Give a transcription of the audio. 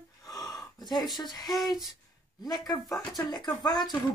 Wat heeft ze het heet. Lekker water, lekker water, roept.